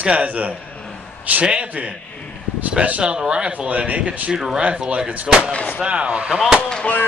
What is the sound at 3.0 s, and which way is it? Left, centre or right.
Speech, right.